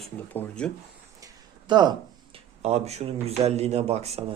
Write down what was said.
Porcu. Da abi şunun güzelliğine baksana.